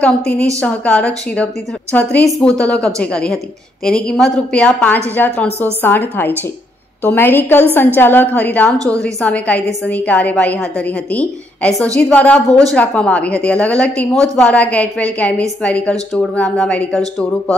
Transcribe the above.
કંપનીની સહકારક સિરપની 36 બોટલો કબજે કરી હતી. તેની કિંમત રૂપિયા 5360 થાય છે. તો મેડિકલ સંચાલક હરિરામ ચૌધરી સામે કાયદેસરની કાર્યવાહી હાથ ધરી હતી. એસઓજી દ્વારા વોચ રાખવામાં આવી હતી. અલગ અલગ ટીમો દ્વારા ગેટવેલ chemist medical store નામના મેડિકલ સ્ટોર ઉપર.